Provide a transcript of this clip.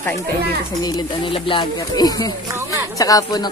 Kain-kain dito sa nilid, nila vlogger eh. Tsaka po ng